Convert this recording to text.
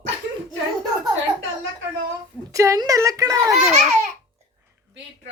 ಚೆಂಡು, ಚೆಂಡಲ್ಲ ಕಣೋ. ಚೆಂಡಲ್ಲ ಕಣ ಅದು. ಬೀಟ್ರೂಟ್.